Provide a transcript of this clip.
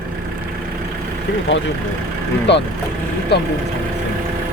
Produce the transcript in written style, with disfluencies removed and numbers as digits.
그리고 다 지금 뭐 일단 몸 상했어.